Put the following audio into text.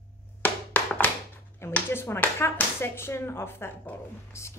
And we just want to cut a section off that bottle.